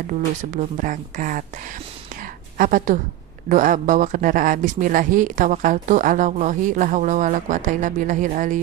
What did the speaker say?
Dulu sebelum berangkat. Apa tuh doa bawa kendaraan? Bismillahi tawakkaltu alallahi la haula wala quwata illa billahil.